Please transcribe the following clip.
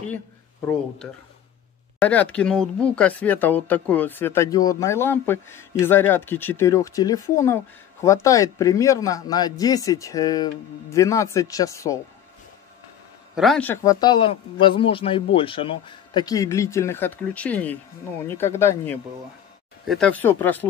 И роутер. Зарядки ноутбука, света вот такой вот светодиодной лампы и зарядки 4 телефонов хватает примерно на 10-12 часов. Раньше хватало, возможно, и больше, но таких длительных отключений, ну, никогда не было. Это все прослужило.